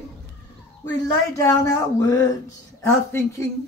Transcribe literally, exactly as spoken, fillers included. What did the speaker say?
We lay down our words, our thinking,